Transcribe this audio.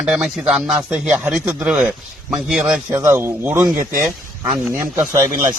पांढऱ्या म्हशीचं अन्न असतं हे हरितद्रव्य, मग ही रस याचा ओढून घेते आणि नेमकं सोयाबीनला.